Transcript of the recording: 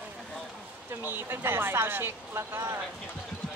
จะมีตั้งแต่ sound check แล้วก็